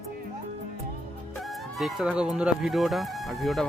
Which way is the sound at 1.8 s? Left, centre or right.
Centre.